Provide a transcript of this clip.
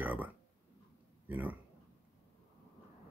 Job, you know.